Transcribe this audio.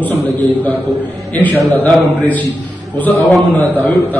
اوس هم لګیا یو کار کوو، ان شاء الله دا به هم ټریس شي. خو زه عوامو نه.